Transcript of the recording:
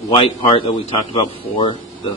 White part that we talked about before, the